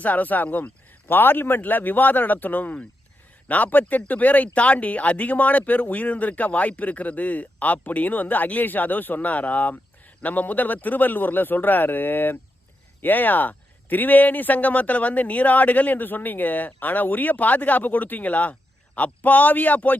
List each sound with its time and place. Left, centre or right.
0.0 s speech: left